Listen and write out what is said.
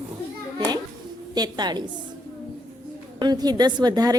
હે? 43. થી 10 વધારે.